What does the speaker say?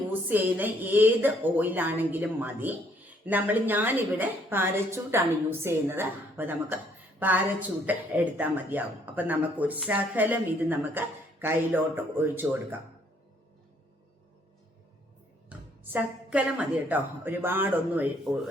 Use ചെയ്യുന്ന ഏത് ഓയിലാണെങ്കിലും മതി. ഞാനിവിടെ പാരച്യൂട്ടാണ് യൂസ് ചെയ്യുന്നത്. അപ്പോൾ നമുക്ക് പാരച്യൂട്ട് എടുത്താൽ മതിയാകും. അപ്പം നമുക്ക് ഒരു ശകലം ഇത് നമുക്ക് കയ്യിലോട്ട് ഒഴിച്ചു കൊടുക്കാം. ശകലം മതി കേട്ടോ, ഒരുപാടൊന്നും.